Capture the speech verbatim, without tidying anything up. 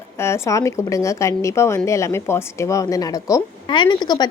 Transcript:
சாமி கும்பிடுங்க. கண்டிப்பாக வந்து எல்லாமே பாசிட்டிவாக வந்து நடக்கும். பயணத்துக்கு.